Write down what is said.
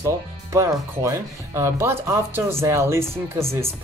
Per coin, but after their listing this